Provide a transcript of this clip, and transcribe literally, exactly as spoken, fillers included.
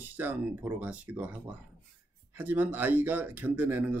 시장 보러 가시기도 하고, 하지만 아이가 견뎌내는.